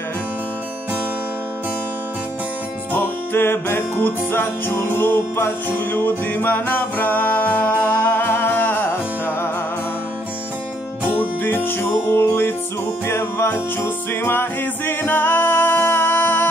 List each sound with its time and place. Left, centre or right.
2.9 s music: left
11.1 s music: left